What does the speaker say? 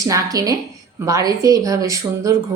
না কিনে বাড়িতে এইভাবে সুন্দর।